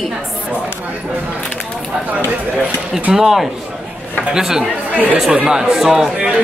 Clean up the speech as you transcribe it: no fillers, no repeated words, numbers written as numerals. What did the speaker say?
It's nice. Listen, this was nice. So.